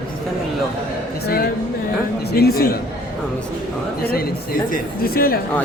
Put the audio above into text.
തന്നെയല്ലോ. ബിൻസി. ആ, മിസ്സി. ജിസേല. ആ.